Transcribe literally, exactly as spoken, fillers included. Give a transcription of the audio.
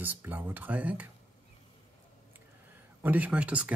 Das blaue Dreieck. Und ich möchte es